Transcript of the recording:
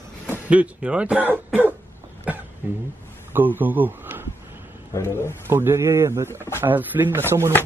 Dude, you alright? Mm-hmm. Go, go, go. Go there, yeah, but I have a feeling that someone.